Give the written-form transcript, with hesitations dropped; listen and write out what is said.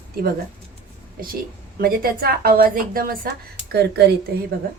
ती बघा अशी, म्हणजे त्याचा आवाज एकदम असा करकर येतो. हे बघा.